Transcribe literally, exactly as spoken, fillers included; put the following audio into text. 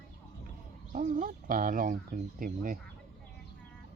ป๊าดปลาลองขึ้นเต็มเลย